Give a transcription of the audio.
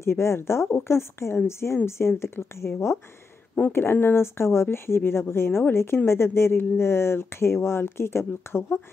باردة وكنسقيها مزيان مزيان بديك القهيوه. ممكن اننا نسقيوها بالحليب الا بغينا، ولكن مادام دايرين القهيوه الكيكه بالقهوة.